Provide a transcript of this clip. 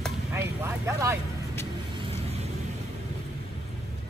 Hay quá, chết rồi.